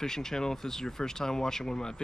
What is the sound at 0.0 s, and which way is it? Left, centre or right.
Speech, centre.